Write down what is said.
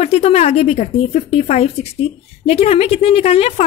करती तो मैं आगे भी करती 55, 60, लेकिन हमें कितने निकालने हैं?